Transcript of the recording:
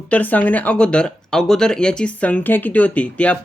उत्तर सांगण्या अगोदर याची संख्या किती होती ते आपण.